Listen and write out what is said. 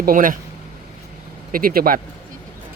บ่มื้อนะ ได้ทิปจักบาท